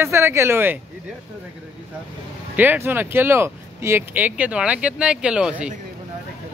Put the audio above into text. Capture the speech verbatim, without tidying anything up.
किस तरह किलो है? डेढ़ सौ ना किलो। ये एक के द्वारा कितना एक किलो होसी?